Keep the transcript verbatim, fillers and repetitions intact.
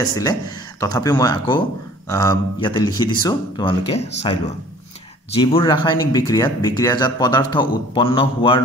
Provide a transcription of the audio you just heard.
আছিলে, তথাপিও মই আকৌ ইয়াতে লিখি দিছোঁ, তোমালোকে চাই লোৱা। যিবোৰ ৰাসায়নিক বিক্ৰিয়াত বিক্ৰিয়াজাত পদাৰ্থ উৎপন্ন হোৱাৰ।